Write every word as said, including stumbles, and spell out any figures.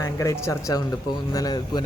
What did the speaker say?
ഭയങ്കരമായിട്ട് ചർച്ച ആവുന്നുണ്ട്. ഇപ്പോൾ ഇന്നലെ.